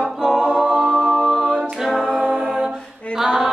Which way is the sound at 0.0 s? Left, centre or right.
Centre.